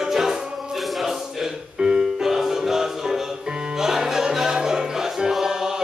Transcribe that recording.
Just disgusted. Razzle dazzle, and they'll never catch.